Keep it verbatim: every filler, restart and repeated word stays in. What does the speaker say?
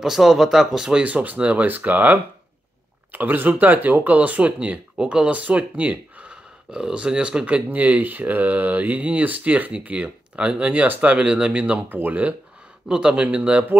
Послал в атаку свои собственные войска. В результате около сотни, около сотни за несколько дней единиц техники они оставили на минном поле. Ну, там и минное поле.